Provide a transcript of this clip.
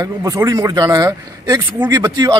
बसोली मोड़ जाना है, एक स्कूल की बच्ची।